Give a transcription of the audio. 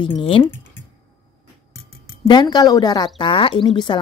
Dingin. Dan kalau udah rata, ini bisa